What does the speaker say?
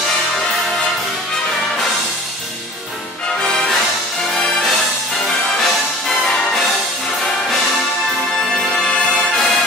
(no speech)